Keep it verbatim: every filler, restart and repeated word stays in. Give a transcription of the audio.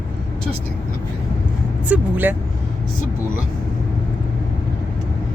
Часник. Okay. Цибуля. Цибуля.